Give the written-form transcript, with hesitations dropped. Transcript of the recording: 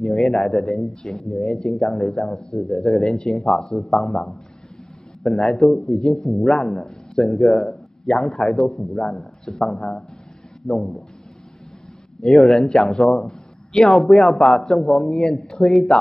纽约来的纽约金刚雷藏寺的这个莲清法师帮忙，本来都已经腐烂了，整个阳台都腐烂了，是帮他弄的。也有人讲说，要不要把真佛密院推倒？